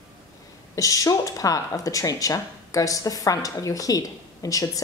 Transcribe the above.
The short part of the trencher goes to the front of your head and should sit